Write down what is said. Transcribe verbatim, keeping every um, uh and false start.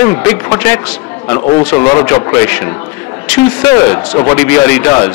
Big projects and also a lot of job creation. Two-thirds of what E B R D does.